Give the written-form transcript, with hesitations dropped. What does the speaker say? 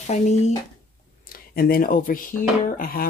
I need. And then over here, I have